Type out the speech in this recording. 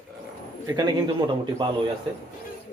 এখানে কিন্তু মোটামুটি ভালোই আছে।